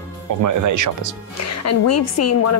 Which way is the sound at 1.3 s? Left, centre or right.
Left.